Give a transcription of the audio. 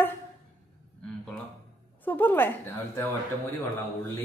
കൊള്ളാം, സൂപ്പറല്ലേ? രാവിലത്തെ ഒറ്റമൂലി കൊള്ളാം. ഉള്ളി.